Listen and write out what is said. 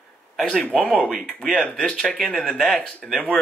Actually, one more week. We have this check-in and the next, and then we're